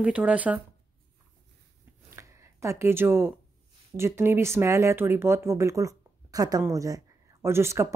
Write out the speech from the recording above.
थोड़ा सा, ताकि जो जितनी भी स्मेल है थोड़ी बहुत वो बिल्कुल ख़त्म हो जाए और जो उसका।